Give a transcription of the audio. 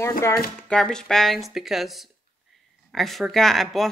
More garbage bags because I forgot I bought